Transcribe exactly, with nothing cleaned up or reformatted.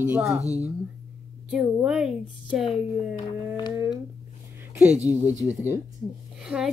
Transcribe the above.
Eggs in here? Do I say? Could you, would you with the goat?